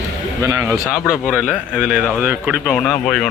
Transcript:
இப்போ நாங்கள் சாப்பிட போகிறதில்ல, இதில் ஏதாவது குடிப்போம்னா தான் போய்.